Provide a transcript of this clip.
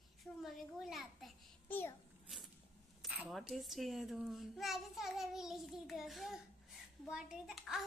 फिर मम्मी को बुलाते हैं, पियो। बहुत टेस्टी है दोन। मैं भी थोड़ा भी ली थी दोस्तों, बहुत टेस्टी।